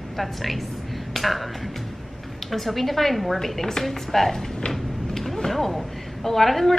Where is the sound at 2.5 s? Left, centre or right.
Centre.